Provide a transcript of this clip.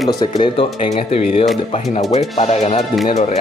Los secretos en este video de página web para ganar dinero real.